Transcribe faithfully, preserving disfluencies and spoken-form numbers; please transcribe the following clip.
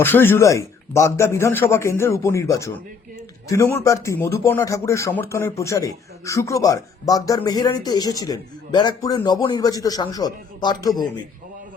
দশই জুলাই বাগদা বিধানসভা কেন্দ্রের উপনির্বাচন। তৃণমূল প্রার্থী মধুপর্ণা ঠাকুরের সমর্থনের প্রচারে শুক্রবার বাগদার মেহেরানিতে এসেছিলেন ব্যারাকপুরের নবনির্বাচিত সাংসদ পার্থ ভৌমিক।